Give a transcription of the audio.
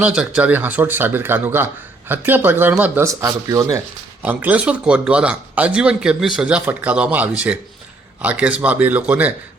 ચકચારી હાંસોટ સાબિર કાનુગા હત્યા પ્રકરણમાં 10 આરોપીઓને અંકલેશ્વર કોર્ટ દ્વારા આજીવન કેદની સજા ફટકારવામાં આવી છે. આ કેસમાં બે લોકોને